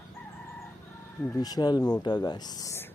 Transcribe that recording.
বিশাল মোটা গাছ।